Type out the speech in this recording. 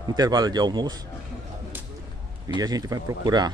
Intervalo de almoço. E a gente vai procurar.